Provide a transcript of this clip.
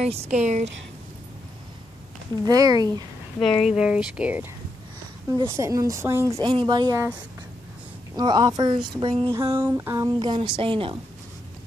Very scared. Very, very, very scared. I'm just sitting on the swings. Anybody asks or offers to bring me home, I'm gonna say no.